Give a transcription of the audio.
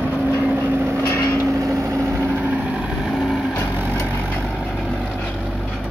(no speech)